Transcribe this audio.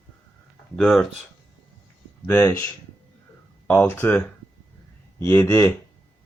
4, 5, 6, 7.